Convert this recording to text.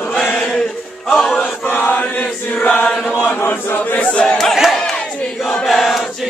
Way. Oh, what fun it is to ride in a one-horse open sleigh. Hey! Jingle bells,